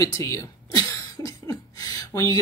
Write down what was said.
It to you. When you